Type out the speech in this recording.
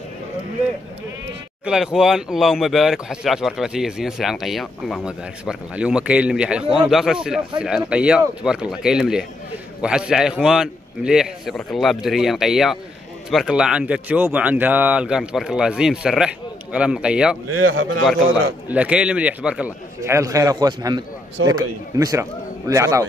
الله الاخوان اللهم بارك، وحتى السلعة تبارك الله تهي زينة، سلعه نقية اللهم بارك تبارك الله. اليوم كاين المليح الاخوان وداخل السلعة، السلعة نقية تبارك الله، كاين المليح. وحتى السلعة الاخوان مليح تبارك الله، بدريه نقية تبارك الله، عندها الثوب وعندها القرن تبارك الله زين مسرح، غلام نقية تبارك الله. لا كاين المليح تبارك الله. شحال الخير أخويا محمد؟ المشرى واللي عطاو.